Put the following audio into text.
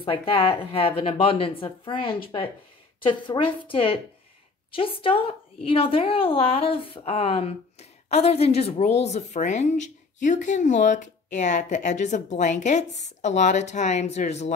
Like that have an abundance of fringe, but to thrift it, just don't, you know, there are a lot of, other than just rolls of fringe, you can look at the edges of blankets. A lot of times there's a